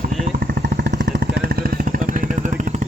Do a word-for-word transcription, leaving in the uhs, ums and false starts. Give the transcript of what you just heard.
म्हणजे शेतकऱ्यांनी जर स्वतः मेहनत जर घेतली.